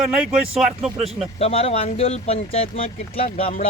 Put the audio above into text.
નહીં કોઈ સ્વાર્થનો પ્રશ્ન. તમારે વાંદોલ પંચાયતમાં કેટલા ગામડા?